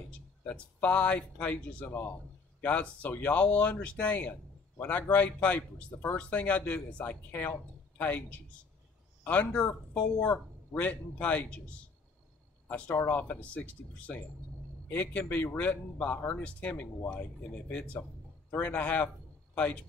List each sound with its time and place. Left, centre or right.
0.5 s a man's voice: centre
12.6 s a man's voice: centre